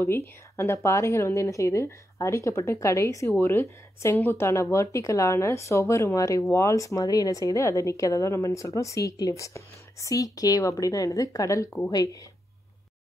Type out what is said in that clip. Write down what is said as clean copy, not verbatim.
அந்த பாறைகள் வந்து என்ன செய்யுது, அரிக்கப்பட்டு கடைசி ஒரு செங்குத்தான வெர்டிக்கலான சுவர் மாதிரி, வால்ஸ் மாதிரி என்ன செய்யுது, அதை நிற்கிறத தான் நம்ம என்ன சொல்கிறோம், சீ கிளிஃப்ஸ். சீ கேவ் அப்படின்னா என்னது, கடல் குகை.